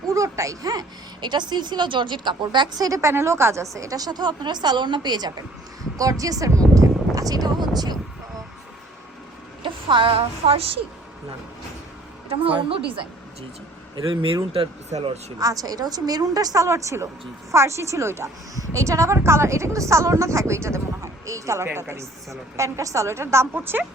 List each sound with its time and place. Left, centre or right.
0.1 s a child's voice: right
6.0 s speech: right
9.6 s music: right
12.4 s a woman's voice: right
14.1 s a woman's voice: right